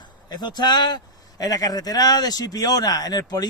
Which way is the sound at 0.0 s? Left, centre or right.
Left.